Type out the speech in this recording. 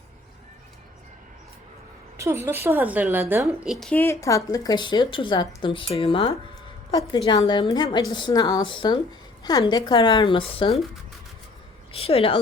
Tuzlu su hazırladım. 2 tatlı kaşığı tuz attım suyuma. Patlıcanlarımın hem acısını alsın hem de kararmasın. Şöyle.